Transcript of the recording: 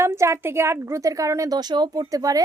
4 থেকে 8 গ্রোথের কারণে 10-এও পড়তে পারে।